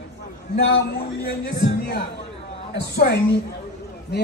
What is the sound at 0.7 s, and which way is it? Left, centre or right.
A man's voice, left.